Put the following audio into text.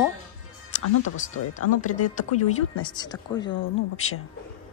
Оно того стоит. Оно придает такую уютность, такую, ну, вообще.